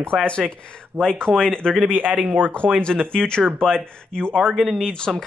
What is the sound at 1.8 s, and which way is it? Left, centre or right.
Speech, right.